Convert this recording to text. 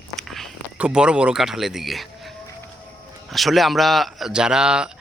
খুব বড় বড় কাঁঠাল এদিকে। আসলে আমরা যারা